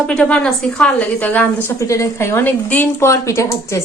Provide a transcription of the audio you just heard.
পিঠা বানাচ্ছি খাওয়ার লাগে, তো আন্দোসা পিঠা খাই, অনেক দিন পর পিঠা খাচ্ছে।